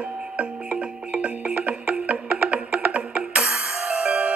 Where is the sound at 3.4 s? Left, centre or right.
Centre.